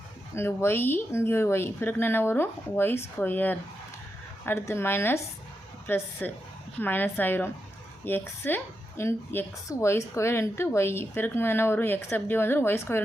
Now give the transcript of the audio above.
இங்கே ஒய், இங்கே ஒய், பெருக்குனா என்ன வரும்? Y square. அடுத்து minus plus minus ஆயிரும். X in X Y square into Y பெருக்கும்போது என்ன வரும்? எக்ஸ் அப்படியே வந்துடும், ஒய் ஸ்கொயர்.